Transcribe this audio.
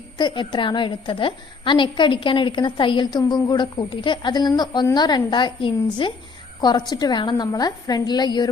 എത്രയാണോ എടുത്തത് ആ നെക്ക് അടിക്കാൻ എടുക്കുന്ന തയ്യൽ തുമ്പും കൂടെ കൂട്ടിയിട്ട് അതിൽ നിന്ന് 1-2 ഇഞ്ച് കുറച്ചിട്ട് വേണം നമ്മൾ ഫ്രണ്ടിലെ ഈ ഒരു